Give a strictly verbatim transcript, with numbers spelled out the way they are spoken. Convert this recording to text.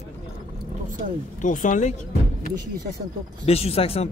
To'qson. To'qsonlik. Besh yuz sakson to'qqiz. Besh yuz sakson.